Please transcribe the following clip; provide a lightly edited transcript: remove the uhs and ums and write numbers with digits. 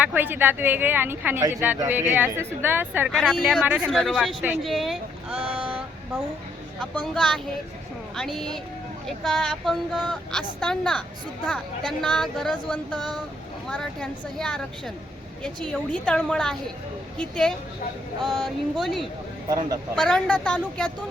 दाखवायचे दात वेगळे आणि खाण्याचे दात खायचे दात वेगळे. वेगळे, असं सुद्धा सरकार आपल्या आणि दुसरं विशेष मराठ्यांबरोबर वागतंय. म्हणजे भाऊ अपंग आहे आणि एका अपंग असताना सुद्धा त्यांना गरजवंत मराठ्यांचं हे आरक्षण याची एवढी तळमळ आहे की ते हिंगोली परांडा. परंडा तालुक्यातून.